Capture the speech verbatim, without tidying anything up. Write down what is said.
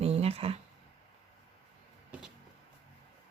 นี้นะคะ